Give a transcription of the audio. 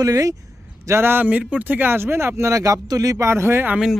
বলে নেই, যারা মিরপুর থেকে আসবেন আপনারা গাবতলী পার হয়ে আমিন।